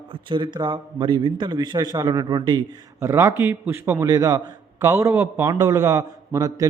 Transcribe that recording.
చరిత్ర మరియు వింతల విశేషాలు ఉన్నటువంటి రాఖీ పుష్పము లేదా కౌరవ పాండవులుగా మన.